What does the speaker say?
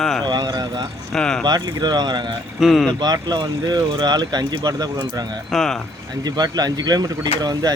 வாங்குறாங்க தான். பாட்டிலுக்கு 20 ரூபா வாங்குறாங்க. இந்த பாட்டில் வந்து ஒரு ஆளுக்கு 5 பாட்டில் தான் கொடுன்றாங்க. 5 பாட்டில் 5 கிலோமீட்டர் குடிக்கிற வந்து.